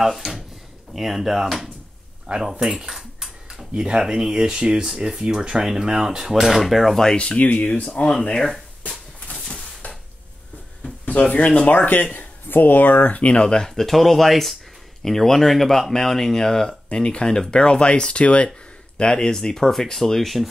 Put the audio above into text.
And I don't think you'd have any issues if you were trying to mount whatever barrel vise you use on there. So if you're in the market for, you know, the total vise and you're wondering about mounting any kind of barrel vise to it, that is the perfect solution.